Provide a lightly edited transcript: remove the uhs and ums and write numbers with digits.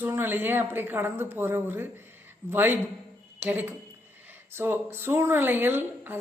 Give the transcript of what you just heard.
சூழ்நிலையை அப்படி கடந்து போகிற ஒரு வைப் கிடைக்கும். ஸோ சூழ்நிலைகள்.